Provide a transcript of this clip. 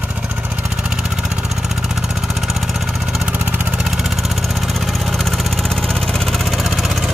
(no speech)